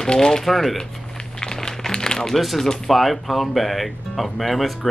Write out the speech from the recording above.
Alternative. Now this is a 5-pound bag of Mammoth.